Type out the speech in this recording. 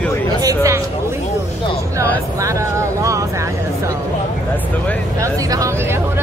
Exactly, legally. You know, it's a lot of laws out here, so. That's the way. Come see the homie.